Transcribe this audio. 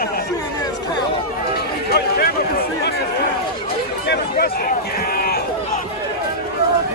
CNN's camera. CNN's camera.